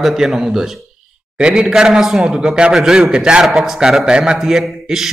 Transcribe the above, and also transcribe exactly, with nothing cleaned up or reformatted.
અગત્યનો મુદ્દો છે. ક્રેડિટ કાર્ડમાં શું હતું? તો કે આપણે જોયું કે ચાર પક્ષકાર હતા, એમાંથી એક.